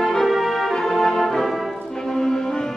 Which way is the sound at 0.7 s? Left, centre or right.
Centre.